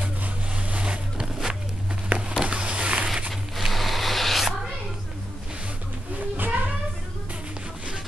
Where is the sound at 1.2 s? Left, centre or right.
Centre.